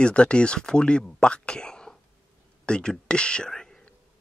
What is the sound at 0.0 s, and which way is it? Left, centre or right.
Speech, centre.